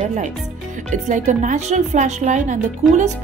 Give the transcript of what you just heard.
Their lives. It's like a natural flashlight, and the coolest